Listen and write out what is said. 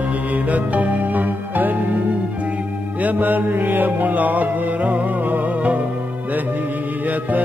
جميلة أنت يا مريم العذراء، بهية.